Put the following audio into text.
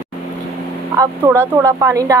अब थोड़ा थोड़ा पानी डाल।